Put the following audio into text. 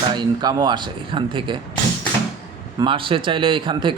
ইনকামও আসে এখান থেকে। মাসে চাইলে এখান থেকে।